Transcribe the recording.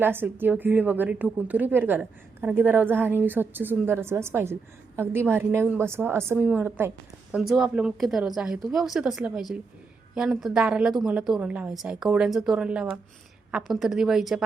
असेल किंवा खिळी वगैरे ठोकून तो रिपेअर करा, कारण की दरवाजा हा नेहमी स्वच्छ सुंदर असलाच पाहिजे. अगदी भारी नवीन बसवा असं मी म्हणत नाही, पण जो आपला मुख्य दरवाजा आहे तो व्यवस्थित असला पाहिजे. यानंतर दाराला तुम्हाला तोरण लावायचं आहे. कवड्यांचं तोरण लावा. आपण तर दिवाळीच्या.